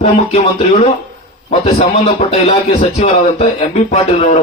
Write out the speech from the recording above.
ಉಪಮುಖ್ಯಮಂತ್ರಿಗಳು ಮತ್ತೆ ಸಂಬಂಧಪಟ್ಟ ಇಲಾಖೆ ಸಚಿವರಾದಂತಹ MB Patil ಅವರ.